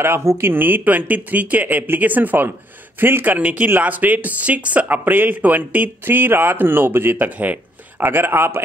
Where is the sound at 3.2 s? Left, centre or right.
Right.